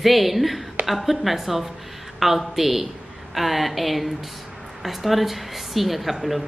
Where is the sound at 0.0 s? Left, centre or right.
Centre.